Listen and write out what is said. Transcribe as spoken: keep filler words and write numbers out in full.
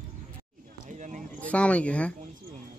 सामने के हैं।